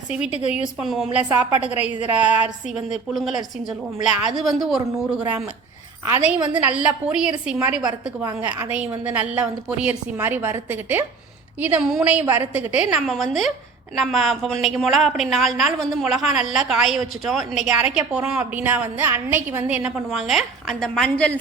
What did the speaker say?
வீட்டுக்கு யூஸ் பண்ணுவோம்ல, சாப்பாட்டுக்கு ரைஸ் அரிசி வந்து புழுங்கல் அரிசின்னு சொல்லுவோம்ல, அது வந்து ஒரு 100 கிராம். அதையும் வந்து நல்லா பொரியரிசி மாதிரி வறுத்துக்குவாங்க. அதையும் வந்து நல்லா வந்து பொரியரிசி மாதிரி வறுத்துக்கிட்டு இதை மூணையும் வறுத்துக்கிட்டு நம்ம இப்போ இன்றைக்கி மிளகா அப்படி 4 நாள் வந்து மிளகா நல்லா காய வச்சுட்டோம், இன்றைக்கி அரைக்க போகிறோம் அப்படின்னா வந்து அன்னைக்கு வந்து என்ன பண்ணுவாங்க, அந்த மஞ்சள்.